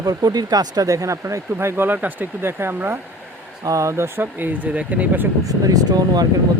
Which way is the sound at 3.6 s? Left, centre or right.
Right.